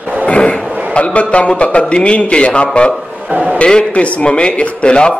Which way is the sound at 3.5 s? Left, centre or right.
Left.